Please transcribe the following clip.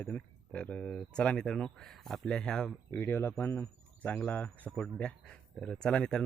तुम्ही. तर चला मित्रांनो, आपल्या ह्या व्हिडिओला पण चांगला सपोर्ट द्या. तर चला मित्रांनो.